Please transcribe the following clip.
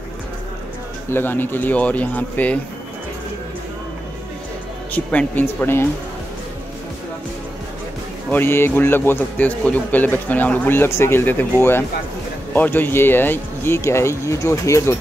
लगाने के लिए। और यहाँ पे chip and pins पड़े हैं। और ये गुल्लक बोल सकते हैं उसको, जो पहले बचपन में हम लोग गुल्लक से खेलते थे वो है। और जो ये है, ये क्या है, ये जो हेयर्स होते